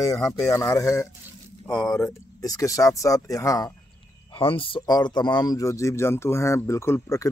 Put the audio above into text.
यहाँ पे अनार है और इसके साथ साथ यहाँ हंस और तमाम जो जीव जंतु हैं बिल्कुल प्रकृति।